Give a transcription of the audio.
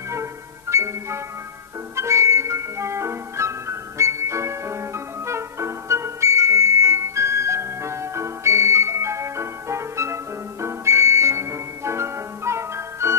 (no speech)